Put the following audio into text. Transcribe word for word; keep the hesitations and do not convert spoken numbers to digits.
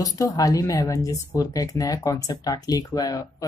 दोस्तों हाल ही में Avengers four का एक नया concept art leak हुआ है और।